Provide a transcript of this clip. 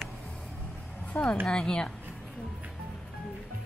そうなんや。